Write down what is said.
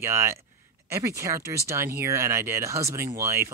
Got every character's done here, and I did husband and wife.